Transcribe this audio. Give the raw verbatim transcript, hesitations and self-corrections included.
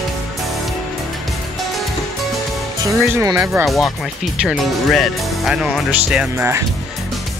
For some reason, whenever I walk, my feet turn red. I don't understand that.